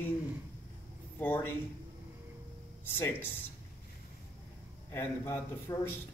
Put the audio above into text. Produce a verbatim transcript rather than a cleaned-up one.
forty-six, and about the first.